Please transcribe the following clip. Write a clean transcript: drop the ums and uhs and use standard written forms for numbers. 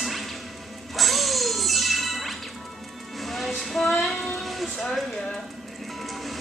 Nice coins. Oh yeah.